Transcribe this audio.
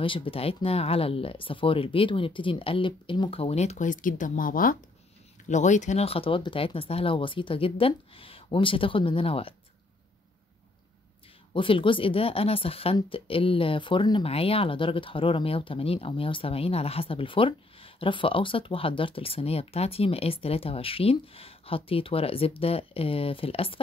النواشف بتاعتنا على صفار البيض، ونبتدي نقلب المكونات كويس جدا مع بعض. لغاية هنا الخطوات بتاعتنا سهلة وبسيطة جدا ومش هتاخد مننا وقت. وفي الجزء ده أنا سخنت الفرن معايا على درجة حرارة 180 أو 170 على حسب الفرن، رف أوسط، وحضرت الصينية بتاعتي مقاس 23، حطيت ورق زبدة في الأسفل.